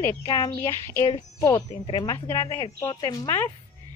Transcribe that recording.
Le cambia el pote. Entre más grande es el pote, más